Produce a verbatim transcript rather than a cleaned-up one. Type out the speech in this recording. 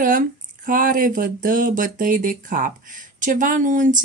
Care vă dă bătăi de cap. Ceva nu înțelegeți.